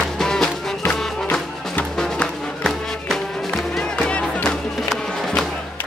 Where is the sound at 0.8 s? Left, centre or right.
Left.